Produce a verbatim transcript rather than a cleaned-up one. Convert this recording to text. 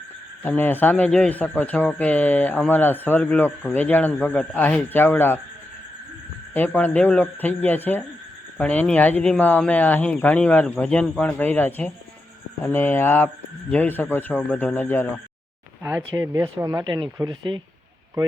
અને સામે જોઈ શકો છો કે અમારા સ્વર્ગલોક વેજાણંદ ભગત આહિર ચાવડા એ પણ દેવલોક થઈ ગયા છે, પણ એની હાજરીમાં અમે અહીં ઘણીવાર ભજન પણ કર્યા છે. અને આપ જોઈ શકો છો બધો નજારો. આ છે બેસવા માટેની ખુરશી. કોઈ.